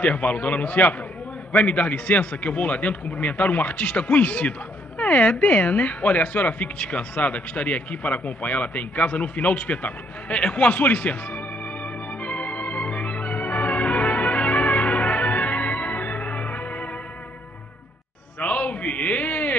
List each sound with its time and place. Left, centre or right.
0.0 s a man's voice: left
12.2 s organ: left
18.4 s a sound: left